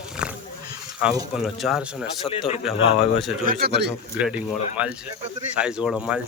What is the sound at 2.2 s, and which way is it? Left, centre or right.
Speech, left.